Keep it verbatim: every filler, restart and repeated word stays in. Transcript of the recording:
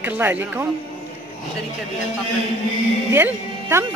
الله عليكم. الشركة ديال ديال.